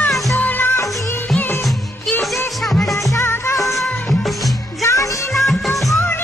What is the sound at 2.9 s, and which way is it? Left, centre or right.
Music, left.